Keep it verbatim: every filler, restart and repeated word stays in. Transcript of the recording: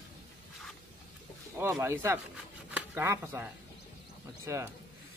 ओ भाई साहब कहाँ फंसा है? अच्छा।